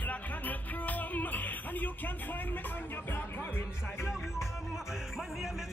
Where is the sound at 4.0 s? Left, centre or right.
Centre.